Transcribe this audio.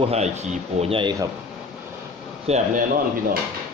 ให้ขี้โปใหญ่ครับ แซ่บแน่นอนพี่น้อง